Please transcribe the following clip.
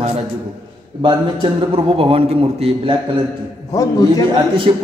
महाराज जी को। बाद में चंद्रप्रभु भगवान की मूर्ति है ब्लैक कलर की, ये भी अतिशय।